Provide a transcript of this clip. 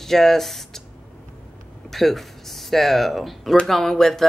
Just poof. So we're going with